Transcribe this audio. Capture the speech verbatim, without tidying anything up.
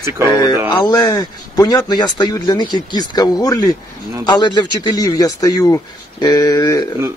Е, Цікаво, да. Але, понятно, я стаю для них як кістка в горлі, Ну, да. але для вчителів я стаю е, Ну,